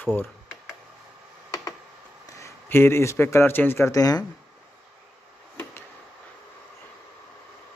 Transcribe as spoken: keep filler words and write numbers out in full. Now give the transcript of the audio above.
Four. फिर इस पर कलर चेंज करते हैं।